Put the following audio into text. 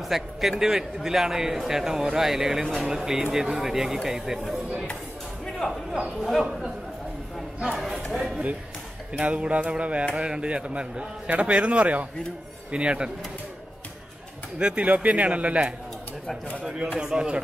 Second ഇതിലാണ് ചേട്ടൻ ഓരോ അയലകളെയും നമ്മൾ ക്ലീൻ ചെയ്ത് റെഡിയാക്കി കൈ തരുന്നത്. പിന്നെ അതുകൂടാതെ ഇവിടെ വേറെ രണ്ട് ചേട്ടന്മാരുണ്ട്. ചേട്ടൻ പേരൊന്ന് പറയോ? വിനിയേട്ടൻ. ഇത് തിലോപ്പി തന്നെയാണല്ലോ അല്ലേ?